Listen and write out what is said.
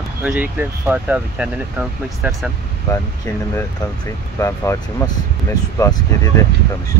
Öncelikle Fatih abi, kendini tanıtmak istersen. Ben kendimi tanıtayım. Ben Fatih Yılmaz. Mesut'la askeriyede tanıştım.